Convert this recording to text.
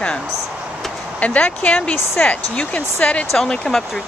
Comes. And that can be set. You can set it to only come up 3